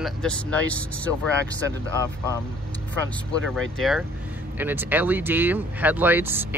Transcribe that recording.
This nice silver accented front splitter right there. And it's LED headlights.